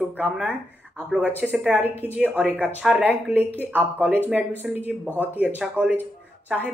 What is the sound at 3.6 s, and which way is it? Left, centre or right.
Speech, right.